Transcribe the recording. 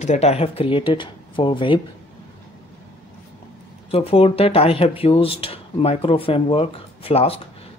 That I have created for web. So for that I have used microframework Flask.